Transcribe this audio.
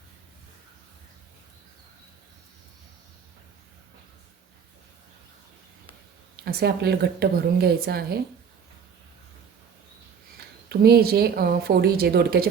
असे आपल्याला घट्ट भरून घ्यायचं आहे. तुम्ही जे फोडी जे दोडक्याचे.